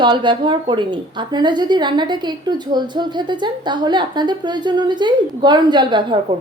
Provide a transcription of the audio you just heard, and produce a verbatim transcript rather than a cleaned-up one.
জল ব্যবহার করিনি। আপনারা যদি রান্নাটাকে একটু ঝোল ঝোল খেতে চান, তাহলে আপনাদের প্রয়োজন অনুযায়ী গরম জল ব্যবহার করবেন।